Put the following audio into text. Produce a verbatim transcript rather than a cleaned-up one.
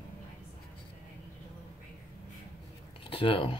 So.